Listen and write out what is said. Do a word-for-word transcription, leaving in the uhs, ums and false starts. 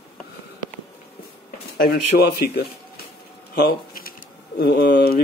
I will show a figure how uh, we